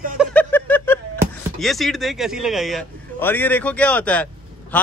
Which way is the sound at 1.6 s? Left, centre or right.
Centre.